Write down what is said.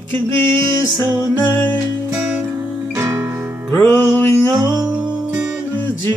Can be so nice growing old with you.